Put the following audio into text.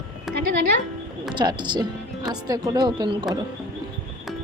কাটো কাটো। কাটছে, আস্তে করে ওপেন করো।